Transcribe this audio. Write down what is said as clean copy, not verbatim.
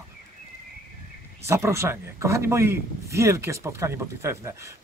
Zaproszenie. Kochani moi, wielkie spotkanie modlitewne.